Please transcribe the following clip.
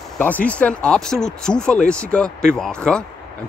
Das ist ein absolut zuverlässiger Bewacher, ein